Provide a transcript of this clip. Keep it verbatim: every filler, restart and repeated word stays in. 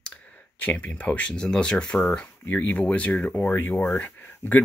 Champion potions, and those are for your evil wizard or your good.